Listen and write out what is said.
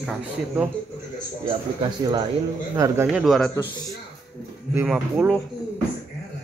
Kasih tuh di aplikasi lain harganya 250.